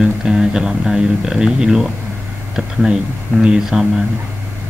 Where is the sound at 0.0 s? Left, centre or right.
Centre.